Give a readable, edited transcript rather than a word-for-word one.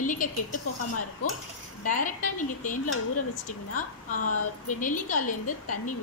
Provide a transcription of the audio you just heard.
நெல்லிக்காய் கெட்டு போகாமல் இருக்கும். டைரெக்டாக நீங்கள் தேனில் ஊற வச்சிட்டிங்கன்னா நெல்லிக்காயிலேருந்து தண்ணி.